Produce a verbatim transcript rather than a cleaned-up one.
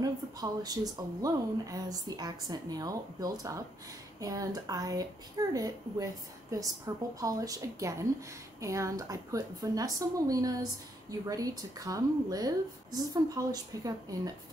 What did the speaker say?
Of the polishes alone as the accent nail built up, and I paired it with this purple polish again, and I put Vanessa Molina's You Ready to Come Live. This is from Polish Pickup in